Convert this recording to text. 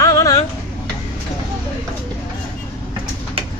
ஆ வேணாம்.